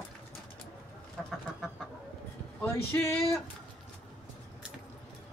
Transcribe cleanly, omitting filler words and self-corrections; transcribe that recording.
おいしい。